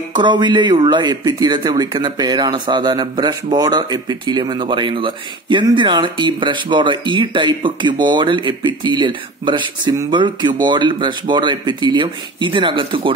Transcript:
മൈക്രോവിലയുള്ള എപ്പിത്തീലിയത്തെ വിളിക്കുന്ന പേരാണ് സാധാരണ brush border epithelium എന്ന് പറയുന്നത്. എന്തിനാണ് ഈ ബ്രഷ് ബോർഡർ, ഈ type cuboidal epithelial brush, simple cuboidal brush border epithelium ഇതിനകത്ത്?